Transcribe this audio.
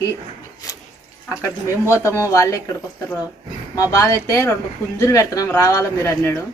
అక్కడికి మేము పోతామో వాళ్ళే ఇక్కడికి వస్తారు. మా బావ అయితే 2 పుంజులు పెడుతున్నాం, రావాలా మీరు అన్నాడు.